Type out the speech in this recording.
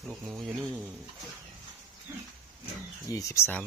ลูกหมูอยู่นี่ 23